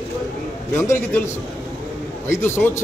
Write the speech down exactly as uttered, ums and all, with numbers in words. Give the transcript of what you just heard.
మీ అందరికీ తెలుసు, ఐదు సంవత్సరాలు.